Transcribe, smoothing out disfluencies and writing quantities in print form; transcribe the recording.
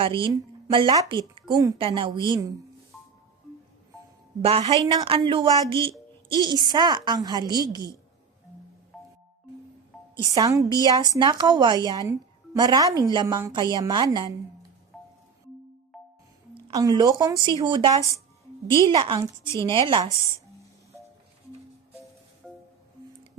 Pa rin malapit kung tanawin. Bahay ng anluwagi, iisa ang haligi. Isang biyas na kawayan, maraming lamang kayamanan. Ang lokong si Judas, dila ang tsinelas.